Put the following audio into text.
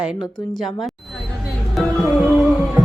নতুন জামা।